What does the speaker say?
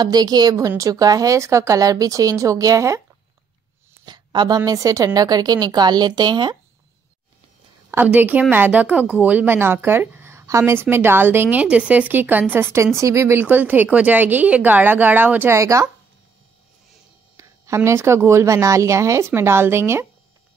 अब देखिए ये भुन चुका है, इसका कलर भी चेंज हो गया है। अब हम इसे ठंडा करके निकाल लेते हैं। अब देखिए मैदा का घोल बनाकर हम इसमें डाल देंगे, जिससे इसकी कंसिस्टेंसी भी बिल्कुल थिक हो जाएगी, ये गाढ़ा गाढ़ा हो जाएगा। हमने इसका घोल बना लिया है, इसमें डाल देंगे।